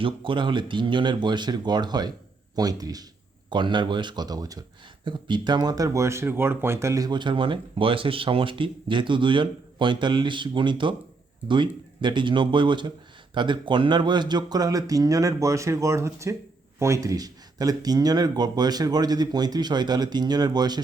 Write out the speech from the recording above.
যোগ করা হলে তিনজনের বয়সের গড় হয় 35, কন্যার বয়স কত বছর? দেখো, পিতা মাতার বয়সের গড় 45 বছর, মানে বয়সের সমষ্টি যেহেতু দুজন, 45 গুণিত 2, that is 90 বছর। তাদের কন্যার বয়স যোগ করা হলে তিনজনের বয়সের গড় হচ্ছে 35। তাহলে তিনজনের বয়সের গড় যদি 35 হয়, তাহলে তিনজনের বয়সের